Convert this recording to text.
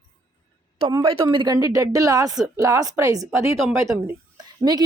99 కండి, dead last price 1099 మీకు.